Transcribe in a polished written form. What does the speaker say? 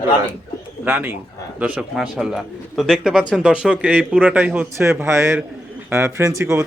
Running. দর্শক মাশাআল্লাহ। তো দেখতে পাচ্ছেন দর্শক, এই পুরাটাই হচ্ছে ভাইয়ের ফ্রেঞ্চি কবুতর।